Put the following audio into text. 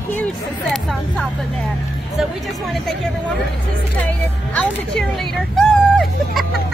Huge success on top of that. So we just want to thank everyone who participated. I was a cheerleader.